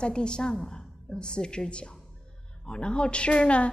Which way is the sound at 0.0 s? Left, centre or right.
Left.